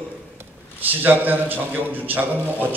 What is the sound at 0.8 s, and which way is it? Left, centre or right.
A man's voice, right.